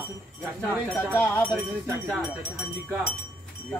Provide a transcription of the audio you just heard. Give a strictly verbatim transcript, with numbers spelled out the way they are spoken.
Caca, Caca, Caca, Caca, Caca Handika.